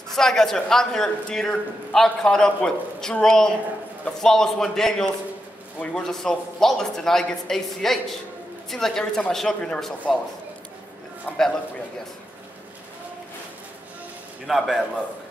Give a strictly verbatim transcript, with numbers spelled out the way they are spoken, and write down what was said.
Sign guys here. I'm here at Dieter. I caught up with Jerome, the flawless one, Daniels. Well, you were just so flawless tonight against A C H. Seems like every time I show up, you're never so flawless. I'm bad luck for you, I guess. You're not bad luck.